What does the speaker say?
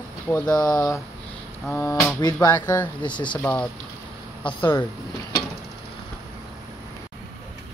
For the Weedwhacker, this is about a third.